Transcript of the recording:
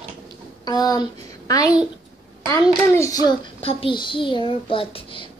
I'm gonna show puppy here, but.